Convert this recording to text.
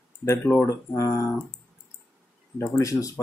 Dead load definitions.